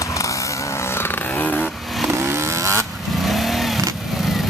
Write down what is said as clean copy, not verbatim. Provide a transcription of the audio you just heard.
(no speech)